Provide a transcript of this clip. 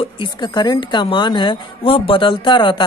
इसका करंट का मान है वह बदलता रहता।